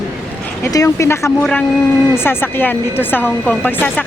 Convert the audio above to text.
Ito yung pinakamurang sasakyan dito sa Hong Kong. Pag